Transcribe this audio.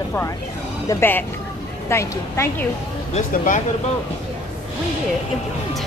The front, the back. Thank you. Thank you. This the back of the boat? We did. If you don't